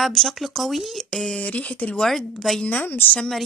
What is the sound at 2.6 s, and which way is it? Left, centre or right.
Speech, left.